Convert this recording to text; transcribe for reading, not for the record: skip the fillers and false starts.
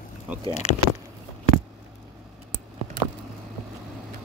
Okay.